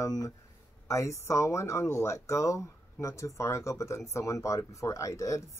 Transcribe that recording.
I saw one on Letgo not too far ago, but then someone bought it before I did.